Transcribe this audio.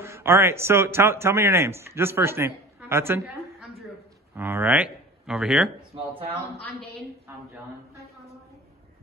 All right, so tell me your names. Just first name. Hudson? I'm Drew. All right, over here. Small town. I'm Dane. I'm John. I'm Emily.